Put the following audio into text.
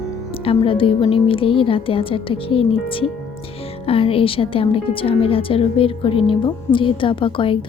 আমরা দুই বোনে মিলেই রাতে আচারটা খেয়ে নিচ্ছি। আর এর সাথে আমরা কিছু আমের আচারও বের করে নেব, যেহেতু আপা কয়েক